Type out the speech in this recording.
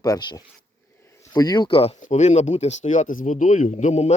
Перше. Поїлка повинна бути стояти з водою до моменту.